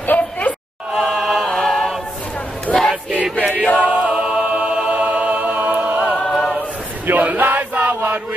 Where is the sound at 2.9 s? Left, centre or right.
Centre.